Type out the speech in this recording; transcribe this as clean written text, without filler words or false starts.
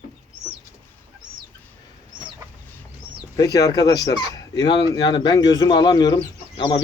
Peki arkadaşlar, inanın yani ben gözümü alamıyorum ama.